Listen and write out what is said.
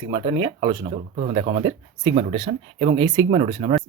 সিগমাটা নিয়ে আলোচনা করবো। প্রথমে দেখো আমাদের সিগমা নোটেশন, এবং এই সিগমা নোটেশন আমরা